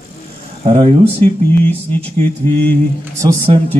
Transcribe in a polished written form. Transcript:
Hraju si písničky tvý, co jsem ti.